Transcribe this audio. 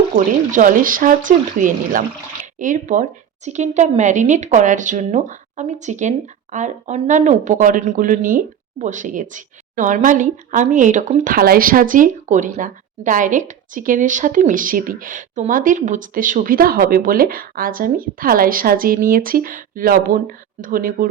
করে জলের সাহায্যে ধুয়ে নিলাম। এরপর চিকেনটা ম্যারিনেট করার জন্য আমি চিকেন আর অন্যান্য উপকরণগুলো নিয়ে বসে গেছি। নর্মালি আমি এইরকম থালায় সাজিয়ে করি না, ডাইরেক্ট চিকেনের সাথে মিশিয়ে দিই। তোমাদের বুঝতে সুবিধা হবে বলে আজ আমি থালায় সাজিয়ে নিয়েছি। লবণ, ধনে গুঁড়ো।